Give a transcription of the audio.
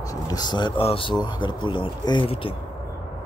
So this side also, I gotta pull down everything.